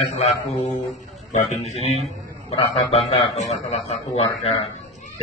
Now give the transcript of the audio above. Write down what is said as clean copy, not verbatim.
Selaku Babin di sini merasa bangga bahwa salah satu warga.